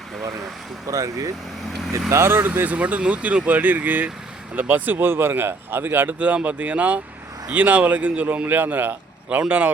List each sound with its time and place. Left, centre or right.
0.9 s speech: right
2.0 s speech: right
2.6 s speech: right
4.7 s speech: right
6.1 s speech: right